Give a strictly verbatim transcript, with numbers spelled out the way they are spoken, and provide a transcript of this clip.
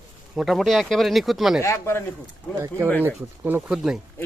মোটামুটি একেবারে নিখুঁত মানে। একবারে নিখুঁত, কোনো খুঁত নাই ভাই। একেবারে নিখুঁত, কোনো খুঁত নেই।